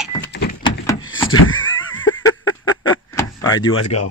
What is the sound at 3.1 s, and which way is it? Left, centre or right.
Door, centre.